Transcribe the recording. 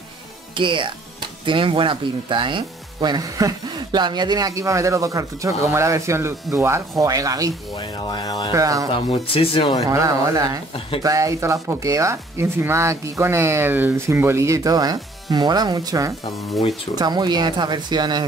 Que tienen buena pinta, ¿eh? Bueno, la mía tiene aquí para meter los dos cartuchos, que como es la versión dual. Joder, Gaby. Bueno. Está muchísimo mejor. Mola, mola, ¿eh? Trae ahí todas las pokébas y encima aquí con el simbolillo y todo, ¿eh? Mola mucho, ¿eh? Está muy chulo. Está muy bien estas versiones.